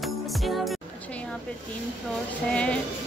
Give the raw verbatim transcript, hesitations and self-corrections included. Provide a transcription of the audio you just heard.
अच्छा, यहाँ पे तीन फ्लोर्स हैं।